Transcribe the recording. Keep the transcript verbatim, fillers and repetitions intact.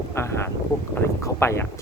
อาหารพวกอะไรของเขาไปอ่ะ